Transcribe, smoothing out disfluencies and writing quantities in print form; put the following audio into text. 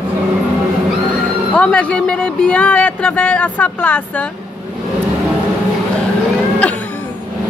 Oh, mais j'aimerais bien être à sa place.